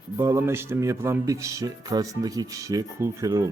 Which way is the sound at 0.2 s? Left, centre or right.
Centre.